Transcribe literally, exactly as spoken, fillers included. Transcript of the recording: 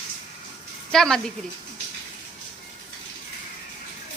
જા મારી દીકરી.